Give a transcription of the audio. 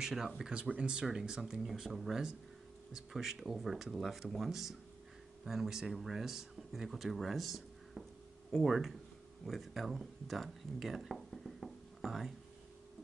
It out because we're inserting something new. So res is pushed over to the left once. Then we say res is equal to res ORed with L dot get I.